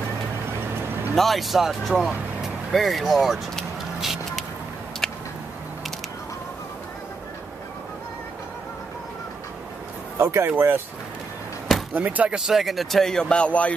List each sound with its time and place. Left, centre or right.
0.5 s vehicle: right
1.1 s speech: centre
2.7 s vehicle: centre
5.0 s a sound: centre
10.1 s speech: right
11.9 s speech: right
12.4 s speech: centre; by 13.7 s left